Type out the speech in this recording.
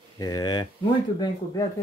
É. Muito bem coberto.